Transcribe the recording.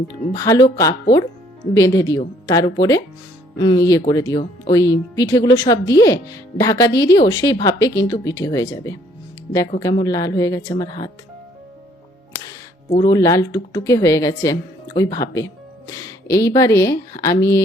ভালো কাপড় বেঁধে দিও, তার উপরে ইয়ে করে দিও, ওই পিঠেগুলো সব দিয়ে ঢাকা দিয়ে দিও, সেই ভাপে কিন্তু পিঠে হয়ে যাবে। দেখো কেমন লাল হয়ে গেছে আমার হাত, পুরো লাল টুকটুকে হয়ে গেছে ওই ভাপে। এইবারে আমি